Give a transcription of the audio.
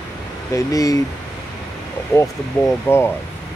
They need an off-the-ball guard.